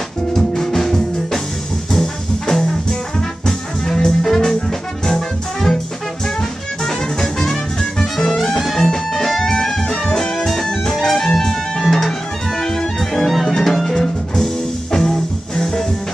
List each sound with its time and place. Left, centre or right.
0.4 s music: centre
5.0 s brass instrument: centre
6.8 s music: centre